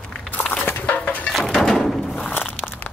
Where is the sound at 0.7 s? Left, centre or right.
Left.